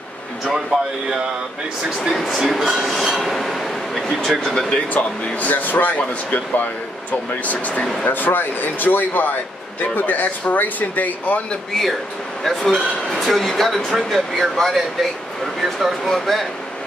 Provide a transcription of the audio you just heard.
Enjoy by May 16th. See, this is, they keep changing the dates on these. That's right. This one is good by until May 16th. That's right. Enjoy by. They put the expiration date on the beer. That's what, until you got to drink that beer by that date, or the beer starts going bad.